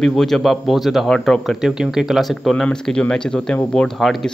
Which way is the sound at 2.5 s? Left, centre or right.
Centre.